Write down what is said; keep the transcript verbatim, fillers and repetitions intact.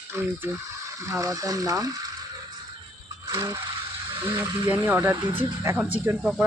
এই যে ধাবাটার নাম। বিরিয়ানি অর্ডার দিয়েছি, এখন চিকেন পকোড়া।